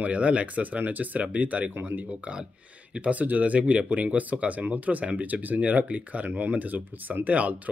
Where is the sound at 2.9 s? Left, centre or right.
Right.